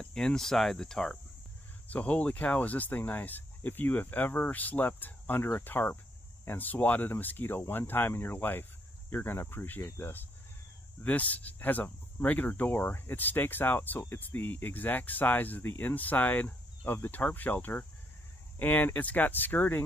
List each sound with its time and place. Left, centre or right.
0.0 s cricket: centre
1.9 s speech: centre
11.1 s speech: centre